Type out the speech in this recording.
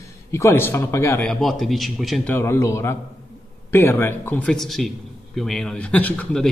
I quali si fanno pagare a botte di 500 euro all'ora per confezionare, sì, più o meno, a seconda dei